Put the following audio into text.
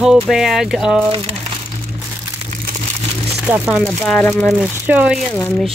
Whole bag of stuff on the bottom. Let me show you. Let me